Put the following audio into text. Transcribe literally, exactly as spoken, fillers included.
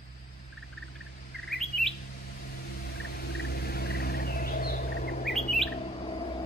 (no speech)